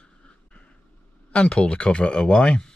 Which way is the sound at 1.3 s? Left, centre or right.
Left.